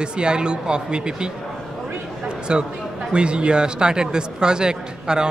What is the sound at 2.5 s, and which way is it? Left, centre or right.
Speech, right.